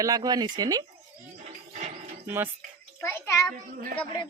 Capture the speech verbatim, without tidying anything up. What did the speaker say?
લાગવાની છે નહીં, મસ્ત. કપડે.